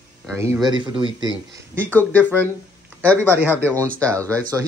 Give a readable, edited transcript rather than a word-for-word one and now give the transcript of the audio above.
And he ready for do his thing. He cook different. Everybody have their own styles, right? So